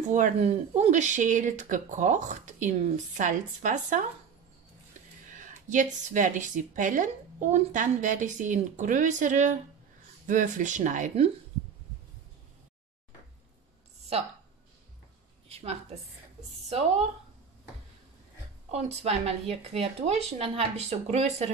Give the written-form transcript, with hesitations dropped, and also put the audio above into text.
Wurden ungeschält gekocht im Salzwasser. Jetzt werde ich sie pellen und dann werde ich sie in größere Würfel schneiden. So, ich mache das so und zweimal hier quer durch und dann habe ich so größere.